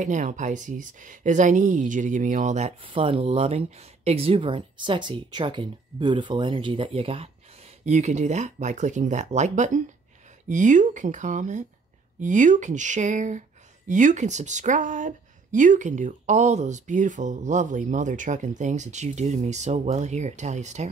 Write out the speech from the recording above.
Now, Pisces, is I need you to give me all that fun, loving, exuberant, sexy, trucking, beautiful energy that you got. You can do that by clicking that like button. You can comment. You can share. You can subscribe. You can do all those beautiful, lovely mother trucking things that you do to me so well here at Talius Tarot.